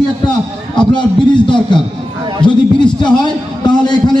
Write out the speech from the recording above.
একটা আপনার ব্রিজ দরকার, যদি ব্রিজটা হয় তাহলে এখানে।